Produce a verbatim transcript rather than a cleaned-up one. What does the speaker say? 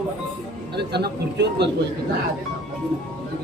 अरे, त्यांना खुर्चीवर बसवायचं ना.